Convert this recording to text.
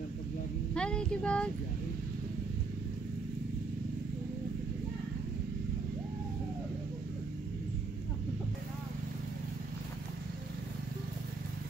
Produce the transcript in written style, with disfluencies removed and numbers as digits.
Hi, Ladybug.